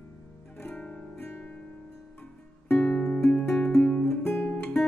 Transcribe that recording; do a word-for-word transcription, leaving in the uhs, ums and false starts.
(no speech)